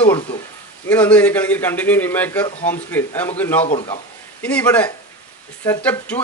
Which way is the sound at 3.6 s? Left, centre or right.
Left.